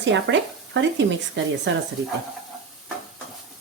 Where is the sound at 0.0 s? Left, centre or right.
Right.